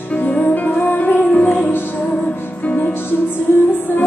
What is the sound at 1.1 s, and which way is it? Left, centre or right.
Music, left.